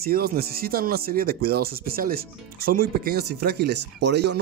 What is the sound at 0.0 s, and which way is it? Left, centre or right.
Speech, right.